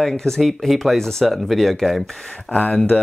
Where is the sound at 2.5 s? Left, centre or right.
Left.